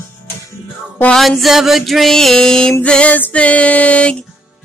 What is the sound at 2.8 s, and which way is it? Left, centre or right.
Music, left.